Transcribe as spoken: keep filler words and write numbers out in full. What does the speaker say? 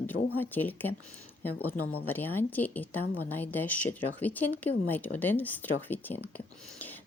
Друга тільки в одному варіанті, і там вона йде з чотирьох відтінків, Made один з трьох відтінків.